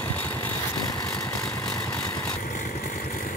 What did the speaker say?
(no speech)